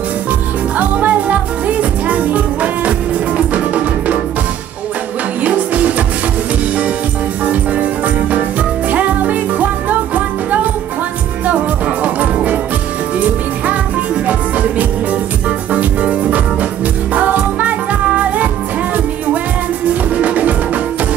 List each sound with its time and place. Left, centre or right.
0.7 s music: right
5.4 s music: right
7.4 s music: right
12.0 s music: right
14.2 s music: right
20.2 s music: right